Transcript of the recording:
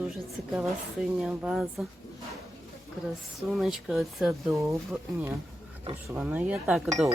Дуже цікава синя ваза. Красунечка, оця доб. Ні, хто ж вона є? Так,